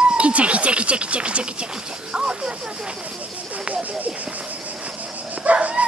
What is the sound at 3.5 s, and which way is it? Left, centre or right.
Snake, right.